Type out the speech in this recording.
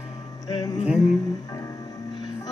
Then.